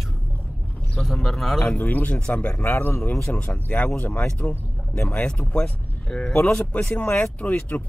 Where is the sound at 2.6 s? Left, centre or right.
Left.